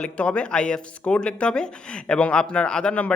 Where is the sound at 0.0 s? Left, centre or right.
Left.